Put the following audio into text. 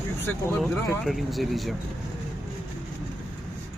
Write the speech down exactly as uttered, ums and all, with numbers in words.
Onu Yüksek olabilir ama tekrar inceleyeceğim.